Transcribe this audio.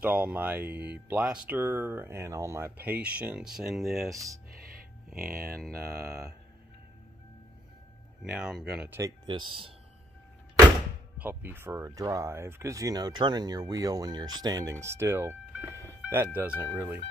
All my blaster and all my patience in this, and now I'm going to take this puppy for a drive, because you know, turning your wheel when you're standing still, that doesn't really.